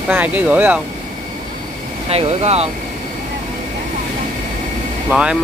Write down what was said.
Có 2,5 kg không? 2,5 kg có không? Mời em.